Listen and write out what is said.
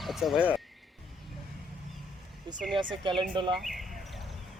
আচ্ছা ভাইয়া। পিছনে আছে ক্যালেন্ডুলা।